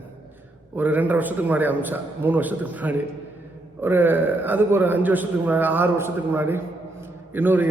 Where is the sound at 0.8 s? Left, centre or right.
Centre.